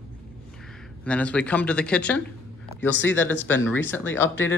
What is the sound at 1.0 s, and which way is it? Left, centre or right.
Speech, centre.